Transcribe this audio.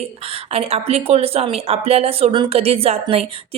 आणि आपली कुलस्वामी आपल्याला सोडून कधीच जात नाही. ती.